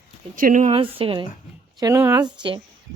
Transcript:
চুনু হাসছে এখানে, চুনু হাসছে।